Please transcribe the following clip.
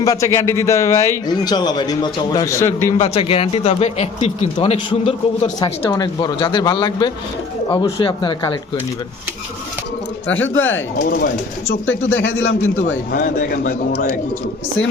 বাচ্চা গ্যারান্টি দিতে হবে ভাই। ইনশাআল্লাহ ভাই, ডিম বাচ্চা অবশ্যই। দর্শক, ডিম বাচ্চা গ্যারান্টি, তবে অ্যাক্টিভ কিন্তু অনেক সুন্দর কবুতর, সাইজটা অনেক বড়। যাদের ভালো লাগবে অবশ্যই আপনারা কালেক্ট করে নেবেন। রাশেদ ভাই, অবর ভাই, চোখটা একটু দেখাই দিলাম কিন্তু ভাই। হ্যাঁ দেখেন ভাই, তোমরা একই চোখ। সেম।